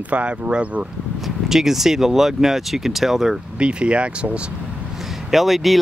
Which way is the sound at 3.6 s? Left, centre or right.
Right.